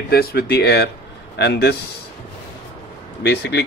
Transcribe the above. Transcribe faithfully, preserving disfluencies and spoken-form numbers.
This with the air, and this basically.